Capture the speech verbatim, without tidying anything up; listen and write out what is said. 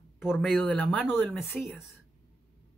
Por medio de la mano del Mesías.